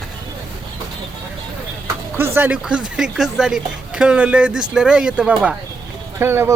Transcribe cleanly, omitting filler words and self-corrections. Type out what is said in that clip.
खुश झाली, खुश झाली, खुश झाली. खेळणं लय दिसलं रे येतं बाबा खेळणं.